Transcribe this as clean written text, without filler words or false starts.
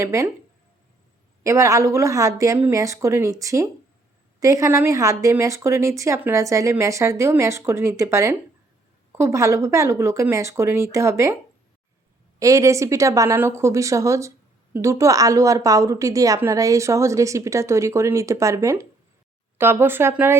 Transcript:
নেবেন। এবার আলুগুলো হাত দিয়ে আমি ম্যাশ করে নিচ্ছি। তো এখানে আমি হাত দিয়ে ম্যাশ করে নিচ্ছি, আপনারা চাইলে ম্যাশার দিয়েও ম্যাশ করে নিতে পারেন। খুব ভালোভাবে আলুগুলোকে ম্যাশ করে নিতে হবে। এই রেসিপিটা বানানো খুবই সহজ। দুটো আলু আর পাউরুটি দিয়ে আপনারা এই সহজ রেসিপিটা তৈরি করে নিতে পারবেন। তো অবশ্যই আপনারা